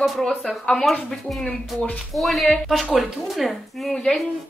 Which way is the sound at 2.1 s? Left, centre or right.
Centre.